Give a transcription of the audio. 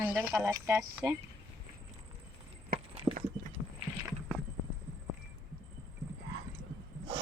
সুন্দর কালারটা আসছে।